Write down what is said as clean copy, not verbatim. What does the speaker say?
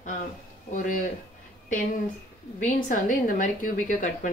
ஒரு 10 பீன்ஸை வந்து இந்த மாதிரி க்யூபிக்காக கட் பண்ணி.